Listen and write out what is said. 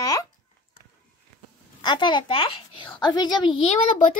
आता रहता है। और फिर जब ये वाला बटन।